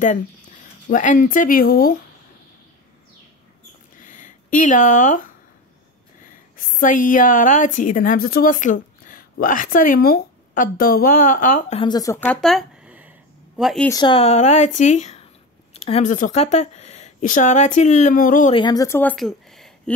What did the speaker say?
وأنتبه إلى السيارات، إذن همزة وصل. وأحترم الضواء، همزة قطع. وإشارات، همزة قطع. إشارات المرور، همزة وصل.